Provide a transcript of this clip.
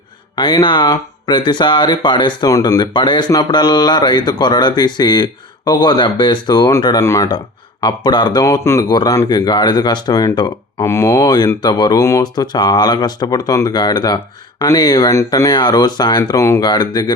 అయినా ప్రతిసారి పడేస్తూ ఉంటుంది. పడేసినప్పుడల్లా రైతు కొరడ తీసి ఒక్కో దెబ్బ వేస్తూ ఉంటాడనమాట. అప్పుడు అర్థమవుతుంది గుర్రానికి గాడిద కష్టం ఏంటో. అమ్మో, ఇంత బరువు మోస్తూ చాలా కష్టపడుతుంది గాడిద అని వెంటనే ఆ రోజు సాయంత్రం గాడిద దగ్గర.